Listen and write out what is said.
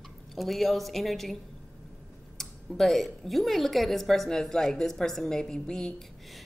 Leo's energy. But you may look at this person as like, this person may be weak.